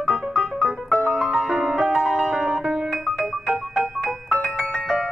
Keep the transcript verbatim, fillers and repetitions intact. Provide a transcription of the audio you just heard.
(no speech)